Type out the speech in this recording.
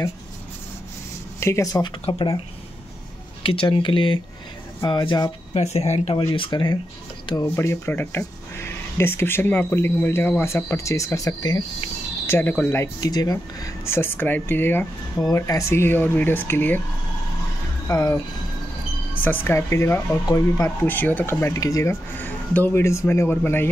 ठीक है, सॉफ्ट कपड़ा किचन के लिए, जब आप वैसे hand towel use कर रहे हैं तो बढ़िया प्रोडक्ट है। डिस्क्रिप्शन में आपको लिंक मिल जाएगा, वहाँ से आप परचेज़ कर सकते हैं। चैनल को लाइक कीजिएगा, सब्सक्राइब कीजिएगा और ऐसी ही और वीडियोस के लिए सब्सक्राइब कीजिएगा। और कोई भी बात पूछनी हो तो कमेंट कीजिएगा। 2 वीडियोस मैंने और बनाई है।